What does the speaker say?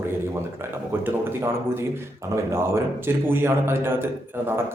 കുറേയധികം വന്നിട്ടുണ്ടായിരുന്നു. നമുക്ക് ഒറ്റ നോട്ടത്തിൽ കാണുമ്പോഴത്തേക്കും, കാരണം എല്ലാവരും ചെരുപ്പൂരിയാണ് അതിന്റെ അകത്ത്.